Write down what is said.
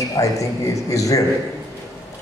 I think, is real.